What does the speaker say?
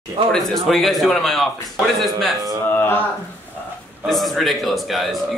What is this? What are you guys doing in my office? What is this mess? This is ridiculous, guys. You